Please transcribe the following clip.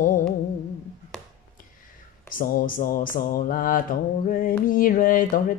嗦嗦嗦啦哆瑞咪瑞哆瑞。